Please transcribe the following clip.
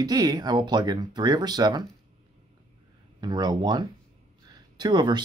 D, I will plug in 3 over 7 in row 1, 2 over